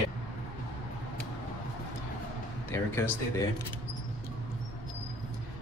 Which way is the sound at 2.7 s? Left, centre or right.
Centre.